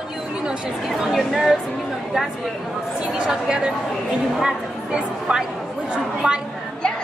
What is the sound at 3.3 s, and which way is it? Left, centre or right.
Speech, centre.